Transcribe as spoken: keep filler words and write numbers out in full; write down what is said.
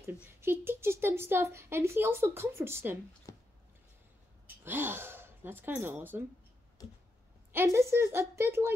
He teaches them stuff, and he also comforts them. Well, that's kinda awesome. And this is a bit like